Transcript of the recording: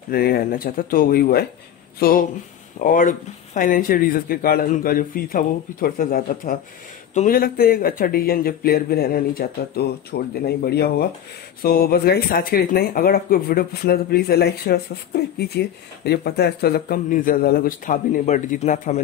नहीं रहना चाहता, तो वही हुआ है। सो और फाइनेंशियल रीजन के कारण उनका जो फी था वो भी थोड़ा सा ज़्यादा था, तो मुझे लगता है एक अच्छा डिसीजन, जब प्लेयर भी रहना नहीं चाहता तो छोड़ देना ही बढ़िया होगा। सो बस गाइस आज के लिए इतना ही। अगर आपको वीडियो पसंद है तो please like share subscribe कीजिए। मुझे पता है थोड़ा सा कम न्यूज़ है, ज़्यादा कुछ था भी नहीं, बट जितना था मैंने।